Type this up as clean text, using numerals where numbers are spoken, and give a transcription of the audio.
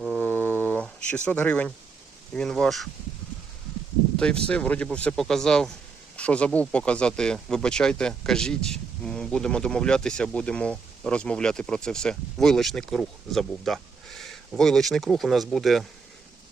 600 гривень. Він ваш. Та й все, вроді би все показав. Що забув показати, вибачайте, кажіть, будемо домовлятися, будемо розмовляти про це все. Войлочний круг забув, да. Войлочний круг у нас буде.